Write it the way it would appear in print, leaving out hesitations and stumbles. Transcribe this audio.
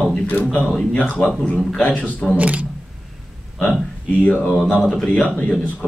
Не Первому каналу, им не охват нужен, им качество нужно. Да? И нам это приятно, я не скрою.